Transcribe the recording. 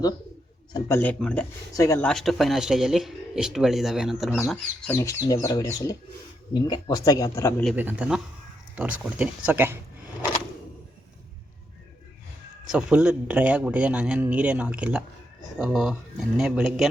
ಸ್ವಲ್ಪ ಲೇಟ್ ಮಾಡಿದೆ. ಸೊ ಈಗ ಲಾಸ್ಟ್ ಫೈನಲ್ ಸ್ಟೇಜಲ್ಲಿ ಎಷ್ಟು ಬೆಳೆದಿದ್ದಾವೆ ಅನ್ನೋಂತ ನೋಡೋಣ. ಸೊ ನೆಕ್ಸ್ಟ್ ಮುಂದೆ ಬರೋ ವೀಡಿಯೋಸಲ್ಲಿ ನಿಮಗೆ ಹೊಸ್ದಾಗಿ ಯಾವ ಥರ ಬೆಳಿಬೇಕಂತನೂ ತೋರಿಸ್ಕೊಡ್ತೀನಿ. So okay, so full dry ಆಗಿಬಿಟ್ಟಿದೆ, ನಾನೇನು ನೀರೇನು ಹಾಕಿಲ್ಲ. ಸೊ ನಿನ್ನೆ ಬೆಳಗ್ಗೆ.